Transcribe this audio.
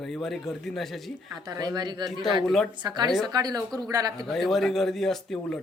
रविवारी गर्दी नशाची. आता रविवारी गर्दी राहते. तिथं उलट सकाळी सकाळी लवकर उघडा लागते फक्त दुकान. रविवारी गर्दी असते उलट.